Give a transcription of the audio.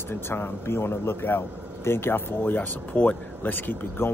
Time. Be on the lookout. Thank y'all for all y'all support. Let's keep it going.